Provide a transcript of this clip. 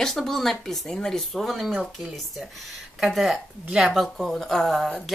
Конечно, было написано и нарисованы мелкие листья. Когда для балкона, для